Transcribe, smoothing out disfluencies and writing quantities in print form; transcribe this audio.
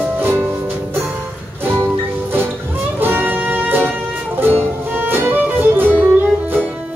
(no speech)